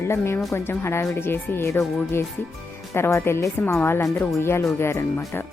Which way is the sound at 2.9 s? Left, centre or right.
Left.